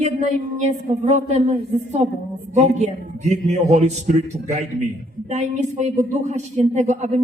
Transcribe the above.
Pojednaj mnie z powrotem ze sobą, z Bogiem. Give me your Holy Spirit to guide me. Daj mi swojego Ducha Świętego, aby